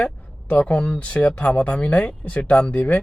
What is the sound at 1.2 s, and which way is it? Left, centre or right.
Speech, left.